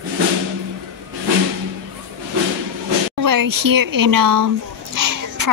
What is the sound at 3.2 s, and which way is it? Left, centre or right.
A child's voice, right.